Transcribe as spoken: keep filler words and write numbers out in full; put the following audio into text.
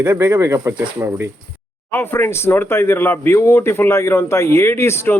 ಇದೆ. ಬೇಗ ಬೇಗ ಪರ್ಚೇಸ್ ಮಾಡ್ಬಿಡಿ. ಆ ಫ್ರೆಂಡ್ಸ್, ನೋಡ್ತಾ ಇದ್ದೀರಲ್ಲ, ಬ್ಯೂಟಿಫುಲ್ ಆಗಿರುವಂತ ಏಡಿ ಸ್ಟೋನ್.